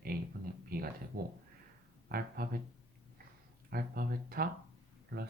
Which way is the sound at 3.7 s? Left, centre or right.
Right.